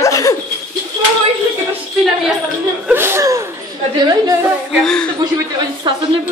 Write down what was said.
Fuj, jak je to špinavý, já tam A jdeme, já to v životě oni sázet nebudu.